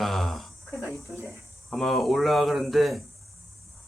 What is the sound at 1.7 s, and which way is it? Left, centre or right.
Speech, centre.